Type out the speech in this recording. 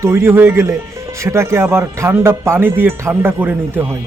তৈরি হয়ে গেলে সেটাকে আবার ঠান্ডা পানি দিয়ে ঠান্ডা করে নিতে হয়।